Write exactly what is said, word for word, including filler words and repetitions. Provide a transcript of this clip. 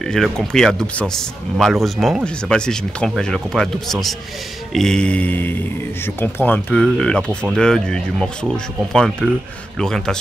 Je l'ai compris à double sens. Malheureusement, je ne sais pas si je me trompe, mais je l'ai compris à double sens. Et je comprends un peu la profondeur du, du morceau, je comprends un peu l'orientation.